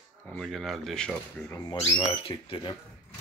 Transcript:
Onu genelde eşe atmıyorum. Malina erkeklerim.